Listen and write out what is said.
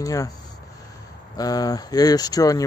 Я еще не.